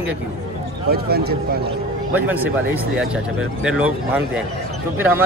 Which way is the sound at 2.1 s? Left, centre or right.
Centre.